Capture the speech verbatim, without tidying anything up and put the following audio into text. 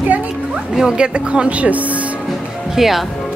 You'll get the conscious here.